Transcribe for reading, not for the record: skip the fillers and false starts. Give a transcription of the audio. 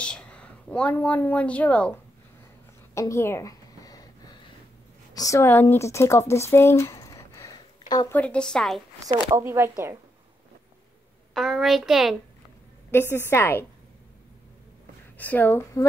1110 in here. So I need to take off this thing. I'll put it this side. So I'll be right there. Alright then. This is side. So